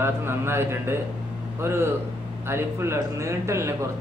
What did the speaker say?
നന്നായിട്ടുണ്ട്. ഒരു അലിഫുള്ള നീട്ടലിനെ കുറച്ച്.